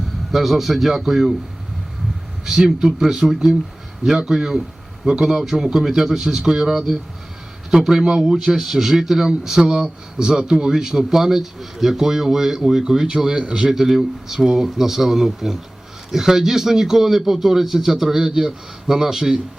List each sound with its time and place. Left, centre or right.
0.3 s a man's voice: centre
2.4 s a man's voice: centre
5.0 s speech: right
5.4 s a man's voice: centre
6.4 s speech: right
8.6 s a man's voice: centre; by 10.7 s right
10.7 s a man's voice: centre
13.7 s a man's voice: centre
14.4 s a man's voice: right